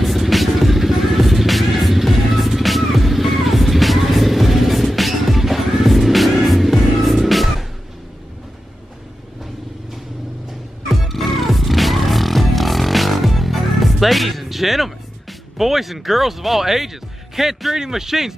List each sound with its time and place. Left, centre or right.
0.0 s vehicle: centre
11.1 s music: centre
15.5 s a man's voice: centre